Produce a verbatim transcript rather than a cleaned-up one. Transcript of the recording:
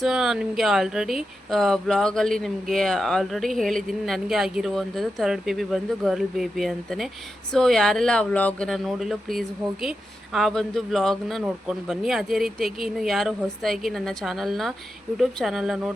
So ನಾನು ನಿಮಗೆ already ವ್ಲಾಗಲ್ಲಿ ನಿಮಗೆ ಆಲ್ರೆಡಿ ಹೇಳಿದ್ದೀನಿ, ನನಗೆ ಆಗಿರುವಂಥದ್ದು ಥರ್ಡ್ ಬೇಬಿ ಬಂದು ಗರ್ಲ್ ಬೇಬಿ ಅಂತಲೇ. ಸೊ ಯಾರೆಲ್ಲ ಆ ವ್ಲಾಗನ್ನು ನೋಡಿಲ್ಲ, ಪ್ಲೀಸ್ ಹೋಗಿ ಆ ಒಂದು ವ್ಲಾಗ್ನ ನೋಡ್ಕೊಂಡು ಬನ್ನಿ. ಅದೇ ರೀತಿಯಾಗಿ ಇನ್ನು ಯಾರು ಹೊಸದಾಗಿ ನನ್ನ ಚಾನಲ್ನ, ಯೂಟ್ಯೂಬ್ ಚಾನಲ್ನ.